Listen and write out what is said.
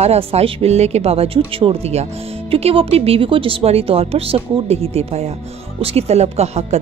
आसाइश मिलने के बावजूद छोड़ दिया, क्योंकि वो अपनी बीवी को जिस्मानी तौर पर सुकून नहीं दे पाया, उसकी तलब का हक।